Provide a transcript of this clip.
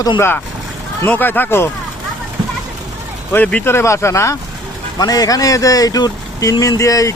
তোমরা নৌকায় থাকো, ওই ভিতরে বাসা না? মানে এখানে যে একটু টিন মিন দিয়ে।